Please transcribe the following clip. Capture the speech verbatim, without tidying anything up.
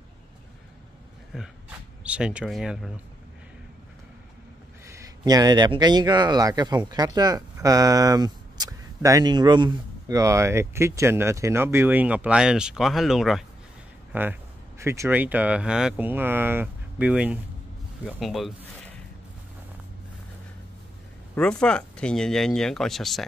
Central air rồi. Nhà này đẹp cái nhất đó là cái phòng khách á, uh, dining room rồi kitchen thì nó built-in appliance có hết luôn rồi. À, refrigerator ha cũng uh, built-in gọn bự. Roof á, thì nhìn vẫn còn sạch sẽ.